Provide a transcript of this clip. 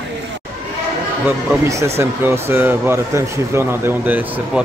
Vă promisesem că o să vă arătăm și zona de unde se poate.